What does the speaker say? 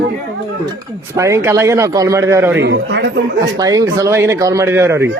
Spying ಕಾಲಾಗೆ ನಾವು ಕಾಲ್ ಮಾಡಿದೇವ್ರ ಅವ್ರಿಗೆ. Spying ಸಲುವಾಗಿನೇ ಕಾಲ್ ಮಾಡಿದೇವ್ರ ಅವ್ರಿಗೆ.